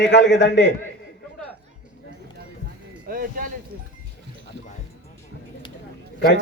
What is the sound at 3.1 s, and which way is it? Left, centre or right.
Speech, right.